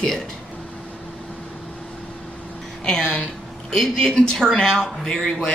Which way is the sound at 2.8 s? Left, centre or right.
Centre.